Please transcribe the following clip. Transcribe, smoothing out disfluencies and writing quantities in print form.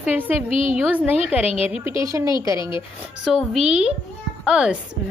फिर से we use नहीं करेंगे, रिपीटेशन नहीं करेंगे। So we, us.